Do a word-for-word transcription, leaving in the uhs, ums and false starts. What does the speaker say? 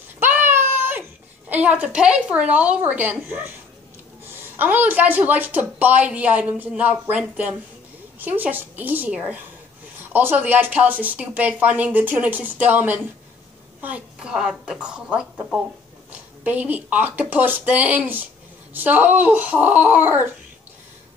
Bye! And you have to pay for it all over again. I'm one of those guys who likes to buy the items and not rent them. Seems just easier. Also, the Ice Palace is stupid, finding the tunics is dumb, and my god, the collectible baby octopus things. So hard.